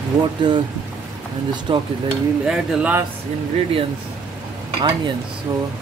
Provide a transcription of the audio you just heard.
Water and the stock is like, we'll add the last ingredients, onions. So